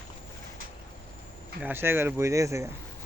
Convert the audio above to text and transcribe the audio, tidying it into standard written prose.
ঘাসে একবার বইরে গেছে গা।